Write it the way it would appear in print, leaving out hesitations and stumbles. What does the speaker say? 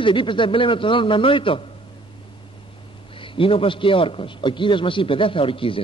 Δεν είπες να μην λέμε τον άλλον ανόητο; Είναι όπως και όρκος. Ο Κύριος μας είπε δεν θα ορκίζεσαι.